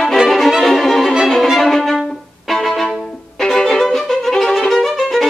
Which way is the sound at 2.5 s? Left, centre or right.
Centre.